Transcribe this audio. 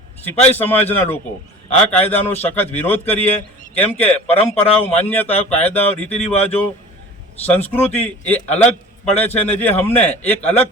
સિપાહી સમાજના લોકો આ કાયદાનો સખત વિરોધ કરીએ, કેમ કે પરંપરાઓ, માન્યતાઓ, કાયદાઓ, રીતિ રિવાજો, સંસ્કૃતિ એ અલગ પડે છે અને જે અમને એક અલગ.